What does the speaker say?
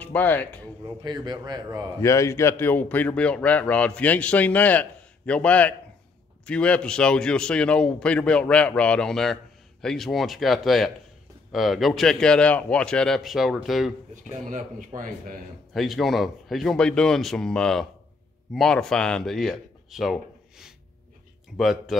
Back. Old Peterbilt rat rod. Yeah, he's got the old Peterbilt rat rod. If you ain't seen that, go back a few episodes, you'll see an old Peterbilt rat rod on there. He's once got that. Go check that out. Watch that episode or two. It's coming up in the springtime. He's gonna be doing some modifying to it. So, but.